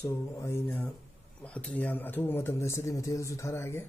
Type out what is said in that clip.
ꯁꯣ ꯑꯩꯅ ꯌꯥꯝ ꯑꯊꯨꯕ ꯃꯇꯝꯗ ꯁ꯭ꯇꯗꯤ ꯃꯦꯇꯔꯤꯌꯦꯜꯁꯨ ꯊꯥꯔꯛꯑꯒꯦ꯫